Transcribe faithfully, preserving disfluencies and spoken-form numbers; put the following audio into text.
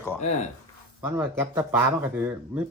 เออ มันว่าจับแตะปลามันก็สิมี